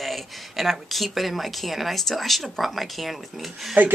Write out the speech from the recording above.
And I would keep it in my can, and I should have brought my can with me. Hey.